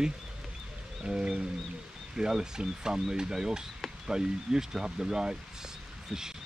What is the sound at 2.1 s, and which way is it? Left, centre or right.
Speech, centre.